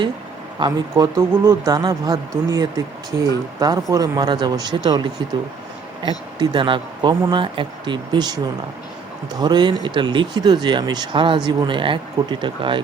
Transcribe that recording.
আমি কতগুলো দানা ভাত দুনিয়াতে খেয়ে তারপরে মারা যাব সেটাও লিখিত। একটি দানা কমও না, একটি বেশিও না। ধরেন এটা লিখিত যে আমি সারা জীবনে 1 কোটি টাকা আয়।